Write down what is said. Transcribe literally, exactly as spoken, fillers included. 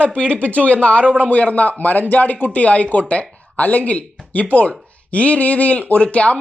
പീഡിപ്പിച്ചു എന്ന ആരോപണമുയർന്ന മരഞ്ചാടിക്കുട്ടി ആയിക്കോട്ടെ, അല്ലെങ്കിൽ ഇപ്പോൾ ഈ രീതിയിൽ ഒരു ക്യാമ്പ്.